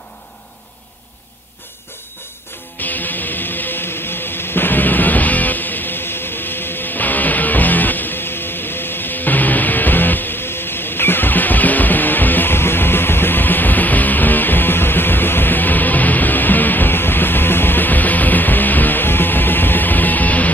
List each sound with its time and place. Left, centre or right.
2.8 s music: left